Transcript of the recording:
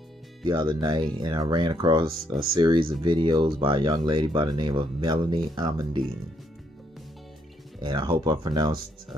The other night, and I ran across a series of videos by a young lady by the name of Melanie Amandine. And I hope I pronounced